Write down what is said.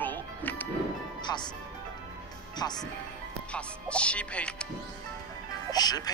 Pass pass pass 7赔10赔。